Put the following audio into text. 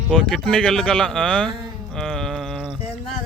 ஓ, kidney கல்லுக்கெல்லாம். ஆ ஆ. சேர்ந்தா.